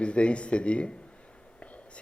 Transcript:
Bizden istediği.